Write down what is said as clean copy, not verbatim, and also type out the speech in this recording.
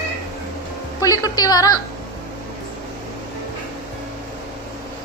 புலிக்குட்டி வரான்.